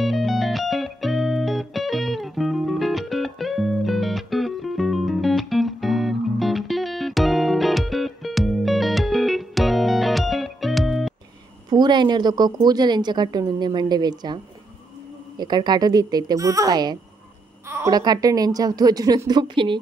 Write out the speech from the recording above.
ಪೂರ ಏನಿರ್ದೊಕ್ಕ ಕೂಜಲ್ ಎಂಚ ಕಟ್ಟುನುಂದೆ ಮಂಡೆ ಬೆಚ್ಚ ಎಕಡೆ ಕಟ್ಟದಿತ್ತೈತೆ ಬುಡ್ಪಾಯೆ ಕೂಡ ಕಟ್ಟಣ ಎಂಚ ತೋಜುನು ತೂಪಿನಿ.